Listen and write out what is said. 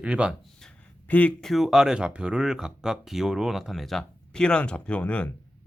1번 PQR의 좌표를 각각 기호로 나타내자. P라는 좌표는